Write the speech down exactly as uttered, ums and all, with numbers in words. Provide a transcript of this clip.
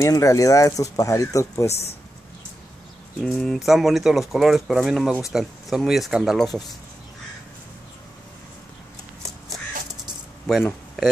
En realidad estos pajaritos pues mmm, están bonitos los colores, pero a mí no me gustan, son muy escandalosos. Bueno.